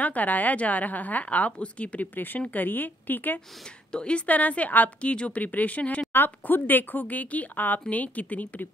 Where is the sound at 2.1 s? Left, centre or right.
Left.